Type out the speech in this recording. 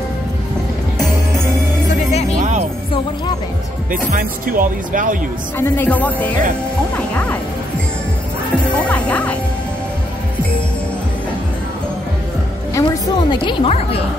So does that mean? Wow. So what happened? They times 2 all these values. And then they go up there? Yeah. Oh my God. Oh my God. And we're still in the game, aren't we?